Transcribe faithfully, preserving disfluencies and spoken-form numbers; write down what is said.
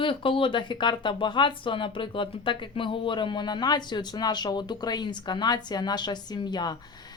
В колодах і карта багатства, наприклад, ну, так як ми говоримо на націю, це наша от українська нація, наша сім'я.